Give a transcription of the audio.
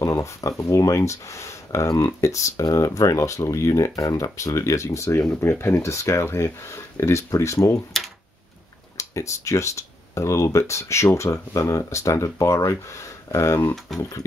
On and off at the wall mains. It's a very nice little unit, and absolutely, as you can see, I'm going to bring a pen into scale here. It is pretty small. It's just a little bit shorter than a standard biro.